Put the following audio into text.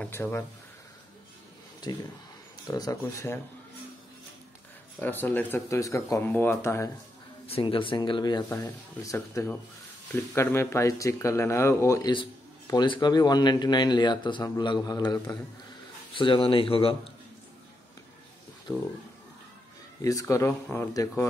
5-6 बार, ठीक है। तो ऐसा कुछ है। और आप सब ले सकते हो, इसका कॉम्बो आता है, सिंगल सिंगल भी आता है, ले सकते हो। फ्लिपकार्ट में प्राइस चेक कर लेना है। वो इस पॉलिश का भी 199 लिया था सब लगभग लगता है, उससे ज़्यादा नहीं होगा। तो यूज़ करो और देखो।